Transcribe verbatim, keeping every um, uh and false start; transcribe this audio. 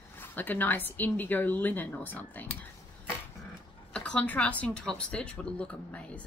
Like a nice indigo linen or something. A contrasting top stitch would look amazing.